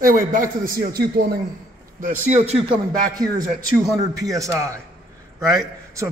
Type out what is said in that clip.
Anyway, back to the CO2 plumbing. The CO2 coming back here is at 200 PSI, right? So